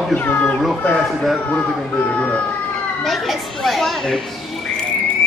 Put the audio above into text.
Is going to go real fast at that. What are they going to do? They're going to make it explode.